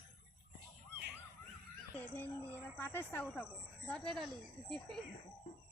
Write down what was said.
ভেন্ডি, এবার পাটের শাক উঠাবো, ধটে ডালি।